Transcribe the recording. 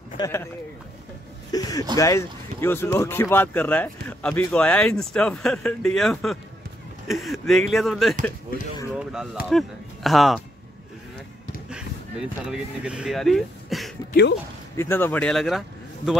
Guys ये उस vlog की बात कर रहा है, अभी को आया इंस्टा पर डीएम, देख लिया तुमने? वो जो व्लॉग डाला आपने, हाँ, उसमें मेरी शक्ल कितनी गंदी आ रही है। क्यों? इतना तो बढ़िया लग रहा।